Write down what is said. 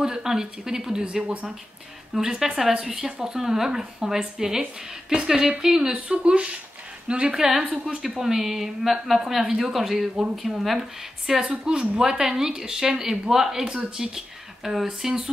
De 1 litre, il n'y a que des pots de 0,5. Donc j'espère que ça va suffire pour tout mon meuble, on va espérer. Puisque j'ai pris une sous-couche. Donc j'ai pris la même sous-couche que pour ma première vidéo quand j'ai relooké mon meuble. C'est la sous-couche Boitanique, chêne et bois exotique. C'est une sous